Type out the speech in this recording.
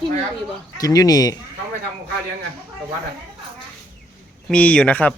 กินอยู่นี่บ่ กินอยู่นี่ เขาไม่ทำกับข้าวเลี้ยงไงกับวัดอ่ะ มีอยู่นะครับ